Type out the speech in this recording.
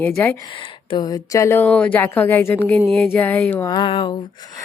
যায়। তো চলো, দেখো একজনকে নিয়ে যাই। ওয়াও।